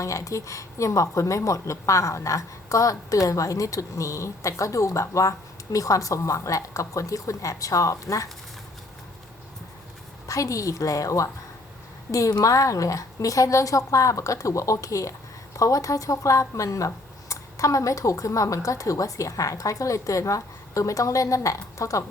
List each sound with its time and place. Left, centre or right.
0.0 s a woman's voice: left
10.2 s a woman's voice: left